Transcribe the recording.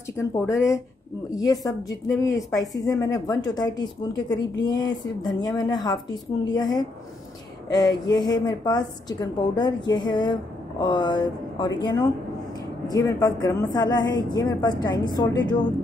Chicken powder है। ये सब जितने भी स्पाइसेस हैं मैंने 1/4 टीस्पून के करीब लिए हैं। सिर्फ धनिया मैंने हाफ टी स्पून लिया है। ये है मेरे पास चिकन पाउडर, ये है और ऑरिगेनो, ये मेरे पास गरम मसाला है, ये मेरे पास चाइनीज़ सॉल्ट है जो।